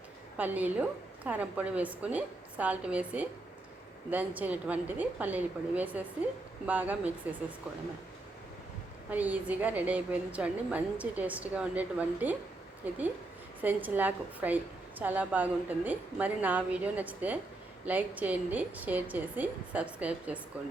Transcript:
పల్లీలు కారం పొడి వేసుకుని సాల్ట్ వేసి దంచినటువంటిది పల్లీల పొడి వేసేసి బాగా మిక్స్ చేసేసుకోవడమే. మరి ఈజీగా రెడీ అయిపోయింది చూడండి. మంచి టేస్ట్గా ఉండేటువంటి ఇది సెంచిలాక్ ఫ్రై చాలా బాగుంటుంది. మరి నా వీడియో నచ్చితే లైక్ చేయండి, షేర్ చేసి సబ్స్క్రైబ్ చేసుకోండి.